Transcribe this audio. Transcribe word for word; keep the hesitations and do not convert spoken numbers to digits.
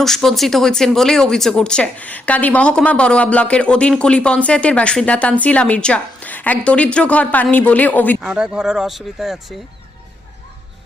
মানুষ বঞ্চিত হয়েছেন বলে অভিযোগ উঠছে। কান্দি মহকুমা বড়োয়া ব্লকের অধীন কুলি পঞ্চায়েতের বাসিন্দা তানজিলা মির্জা এক দরিদ্র ঘর পাননি বলে অভিযোগ। আমরা ঘরের অসুবিধায় আছি।